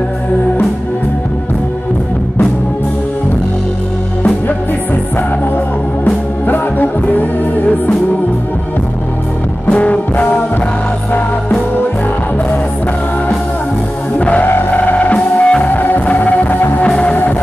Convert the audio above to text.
Jer ti si samo trag u pijesku, porta vrata tvoja ostane.